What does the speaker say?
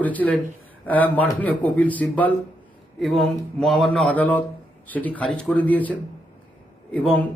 করেছিলেন মাননীয় কপিল সিব্বল, এবং মহামান্য আদালত সেটি খারিজ করে দিয়েছেন। এবং